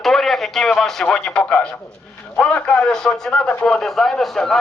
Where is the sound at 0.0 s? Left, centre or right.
Centre.